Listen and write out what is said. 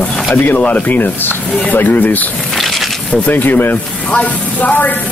I'd be getting a lot of peanuts if I grew these. Well, thank you, ma'am. I'm sorry.